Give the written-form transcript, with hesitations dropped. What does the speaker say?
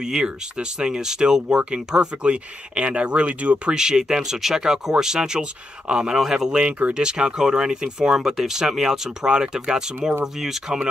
Years. This thing is still working perfectly, and I really do appreciate them. So check out Kore Essentials. I don't have a link or a discount code or anything for them, but they've sent me out some product. I've got some more reviews coming